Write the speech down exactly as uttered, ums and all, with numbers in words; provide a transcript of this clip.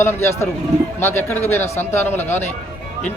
చేస్తారు. మాకు ఎక్కడికి పోయిన సంతానములు కానీ.